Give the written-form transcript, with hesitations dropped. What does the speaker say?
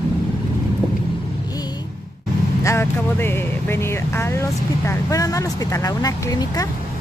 Y acabo de venir al hospital, bueno, no al hospital, a una clínica.